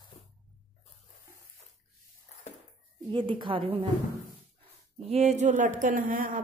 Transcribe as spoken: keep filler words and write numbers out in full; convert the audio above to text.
ये दिखा रही हूँ मैं, ये जो लटकन है आप।